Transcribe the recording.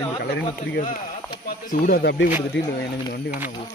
இந்த கலர் எனக்கு பிடிக்காது. சூடு அதை அப்படியே கொடுத்துட்டு இல்லை, எனக்கு இந்த வண்டி வேணாம்.